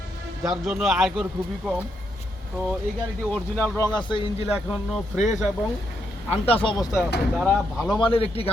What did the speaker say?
যার জন্য আয়কর খুবই কম। তো এই গাড়িটি অরিজিনাল রং আছে, ইঞ্জিন এখনও ফ্রেশ এবং আনটাচ অবস্থায় আছে। যারা ভালো মানের একটি